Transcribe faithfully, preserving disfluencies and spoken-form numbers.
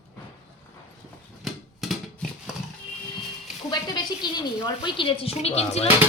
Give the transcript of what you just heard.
খুব একটা বেশি কিনিনি, অল্পই কিনেছি। সুমি কিনছিল।